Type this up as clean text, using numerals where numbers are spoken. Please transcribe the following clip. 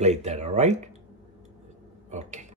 Plate that, all right? Okay.